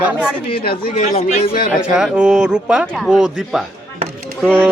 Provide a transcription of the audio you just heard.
আচ্ছা, ও রূপা, ও দীপা। তো।